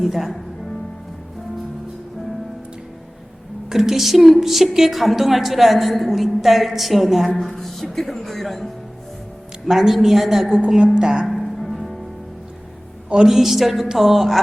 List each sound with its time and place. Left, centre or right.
0.0 s a woman's voice: centre
3.7 s a woman's voice: centre
9.6 s a woman's voice: centre
10.9 s speech: right
11.3 s music: centre
13.2 s a woman's voice: centre